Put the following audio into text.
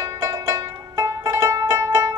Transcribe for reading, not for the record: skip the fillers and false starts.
(no speech)